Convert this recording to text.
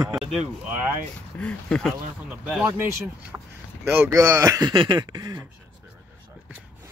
To do, all right? I learned from the best. Vlog Nation. No, God.